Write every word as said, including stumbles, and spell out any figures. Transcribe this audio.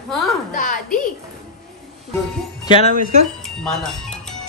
हाँ दादी। क्या नाम है इसका? माना।